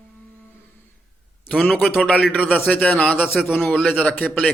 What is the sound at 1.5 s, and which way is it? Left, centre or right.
A man's voice, left.